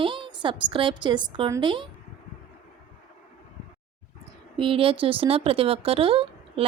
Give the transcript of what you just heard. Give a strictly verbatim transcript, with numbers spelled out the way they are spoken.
Subscribe చేసుకోండి. Video చూసిన ప్రతి ఒక్కరూ.